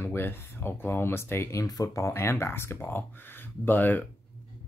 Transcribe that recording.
With Oklahoma State in football and basketball, but